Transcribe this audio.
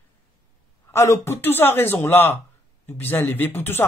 Alor, pou tou sa rezon la, nou bizin leve, pou tou sa